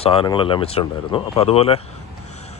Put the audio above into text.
സാധനങ്ങളെല്ലാം വെച്ചിട്ടുണ്ടായിരുന്നു. അപ്പോൾ അതുപോലെ.